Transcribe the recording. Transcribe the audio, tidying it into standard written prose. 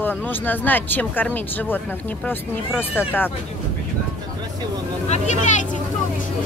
Нужно знать, чем кормить животных, не просто так. Объявляйте, кто.